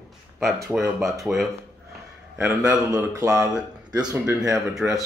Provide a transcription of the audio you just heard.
About 12 by 12. And another little closet. This one didn't have a dresser.